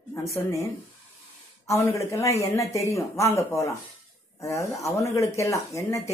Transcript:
நான் சொன்னேன், அவனுங்களுக்கெல்லாம் என்ன தெரியும், வாங்க போலாம். அதாவது அவனுங்களுக்கெல்லாம் என்ன